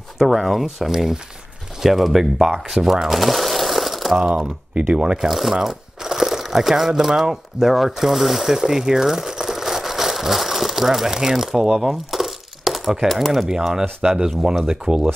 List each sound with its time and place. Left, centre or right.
0.2 s speech: centre
2.7 s a sound: centre
4.7 s speech: right
5.3 s crumpling: centre
6.9 s speech: centre
14.0 s speech: centre